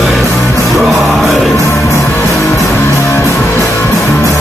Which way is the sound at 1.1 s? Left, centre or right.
Centre.